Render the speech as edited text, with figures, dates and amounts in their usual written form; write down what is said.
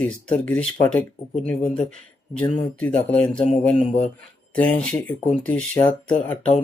तर गिरीश पाठक, उपनिबंधक, जन्ममृत्यू दाखला यांचा मोबाईल नंबर 83297658.